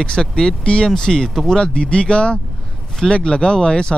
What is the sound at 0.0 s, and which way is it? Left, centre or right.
Speech, left.